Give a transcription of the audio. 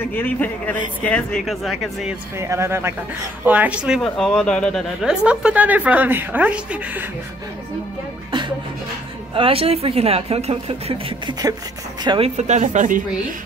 A guinea pig and it scares me because I can see its feet and I don't like that. Oh, I actually want. Oh no no no no! Let's not put that in front of me. I'm actually freaking out. Can we put that in front of you?